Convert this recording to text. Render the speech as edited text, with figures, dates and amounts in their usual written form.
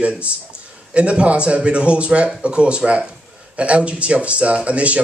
In the past, I have been a halls rep, a course rep, an LGBT officer, and this year.